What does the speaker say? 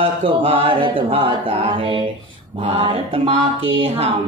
को भारत भाता है। भारत माँ के हम।